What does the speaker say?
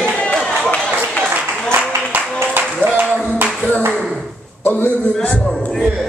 Now he became a living soul.